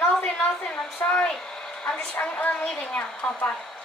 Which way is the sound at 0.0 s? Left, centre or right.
Left.